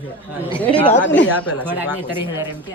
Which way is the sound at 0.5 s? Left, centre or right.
Centre.